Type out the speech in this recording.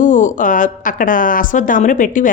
అక్కడ అశ్వత్థామను పెట్టి.